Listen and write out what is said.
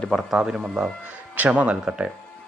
ഭർത്താവിനും അള്ളാഹു ക്ഷമ നൽകട്ടെ.